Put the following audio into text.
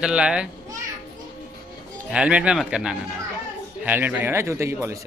चल रहा है। हेलमेट में मत करना ना, ना हेलमेट में नहीं करना, जूते की पॉलिश।